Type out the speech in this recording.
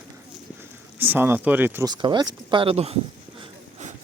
Санаторій Трускавець попереду.